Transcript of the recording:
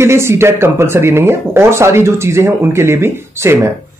के लिए CTET compulsory नहीं है, और सारी जो चीजें हैं उनके लिए भी सेम है।